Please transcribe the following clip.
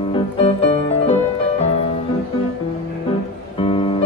(no speech)